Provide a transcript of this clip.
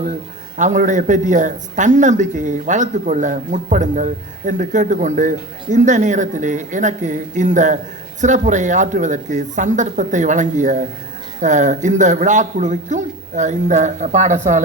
அவங்களுடைய பற்றிய தன்னம்பிக்கையை வளர்த்து கொள்ள முற்படுங்கள் என்று கேட்டுக்கொண்டு இந்த நேரத்திலே எனக்கு இந்த சிறப்புரையை ஆற்றுவதற்கு சந்தர்ப்பத்தை வழங்கிய இந்த விழாக்குழுவுக்கும் இந்த பாடசாலை.